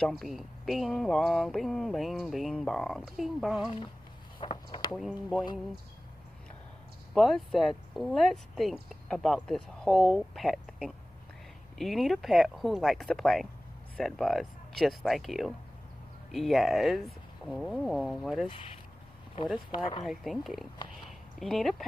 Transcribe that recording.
Jumpy. Bing bong, bing, bing, bing bong, bing bong. Boing, boing. Buzz said, let's think about this whole pet thing. You need a pet who likes to play, said Buzz, just like you. Yes. Oh, what is Fly Guy thinking? You need a pet.